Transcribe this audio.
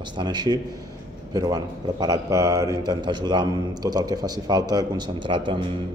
Estan així, però bueno, preparat per intentar ajudar amb tot el que faci falta, concentrat en